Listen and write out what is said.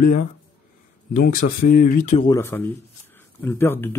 Hein. Donc ça fait 8 euros la famille. Une perte de